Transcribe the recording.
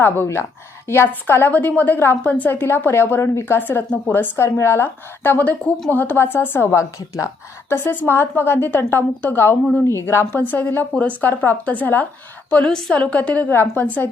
राबविला. याच कालावधीमध्ये ग्रामपंचायतीला पर्यावरण विकास रत्न पुरस्कार मिळाला. त्यामध्ये खूप महत्त्वाचा सहभाग घेतला. तसेच महात्मा गांधी तंटामुक्त गाव म्हणूनही ग्रामपंचायतीला पुरस्कार प्राप्त झाला. पलूस तालुक्यातील ग्रामपंचायती.